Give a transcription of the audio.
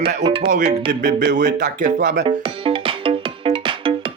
Me utwory, gdyby były takie słabe.